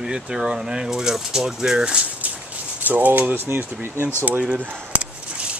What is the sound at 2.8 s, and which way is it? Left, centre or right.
Speech, right.